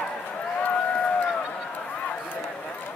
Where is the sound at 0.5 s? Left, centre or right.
Left.